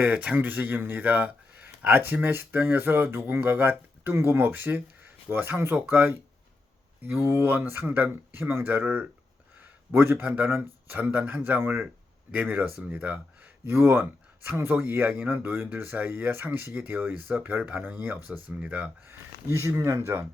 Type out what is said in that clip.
네, 장두식입니다. 아침에 식당에서 누군가가 뜬금없이 상속과 유언 상담 희망자를 모집한다는 전단 한 장을 내밀었습니다. 유언, 상속 이야기는 노인들 사이에 상식이 되어 있어 별 반응이 없었습니다. 20년 전.